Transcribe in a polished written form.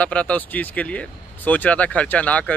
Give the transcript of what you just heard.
रहा था उस चीज़ के लिए, सोच रहा था खर्चा ना करूँ।